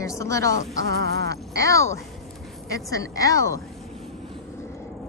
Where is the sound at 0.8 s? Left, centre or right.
Right.